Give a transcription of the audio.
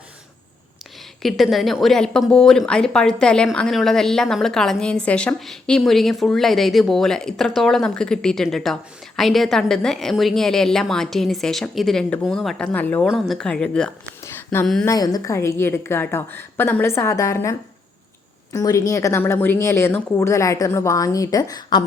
കിട്ടുന്നതിന് ഒരു അല്പം പോലും അതിൽ പഴുത്ത ഇലയും അങ്ങനെയുള്ളതെല്ലാം നമ്മൾ കളഞ്ഞതിന് ശേഷം ഈ മുരിങ്ങ ഫുള്ള് ഇതുപോലെ ഇത്രത്തോളം നമുക്ക് കിട്ടിയിട്ടുണ്ട് കേട്ടോ. അതിന്റെ തണ്ടിന്ന് മുരിങ്ങ ഇലയെല്ലാം മാറ്റിയതിന് ശേഷം ഇത് 2-3 വട്ടം നല്ലോണം ഒന്ന് കഴുകുക, നന്നായി ഒന്ന് കഴുകിയെടുക്കുക കേട്ടോ. അപ്പോൾ നമ്മൾ സാധാരണ മുരിങ്ങയൊക്കെ നമ്മൾ മുരിങ്ങയിലയൊന്നും കൂടുതലായിട്ട് നമ്മൾ വാങ്ങിയിട്ട്